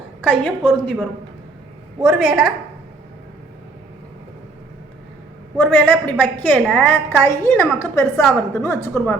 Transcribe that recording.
கையும் பொருந்தி வரும். ஒருவேளை இப்படி வைக்கல கை நமக்கு பெருசாக வருதுன்னு வச்சுக்கிடுவோம்.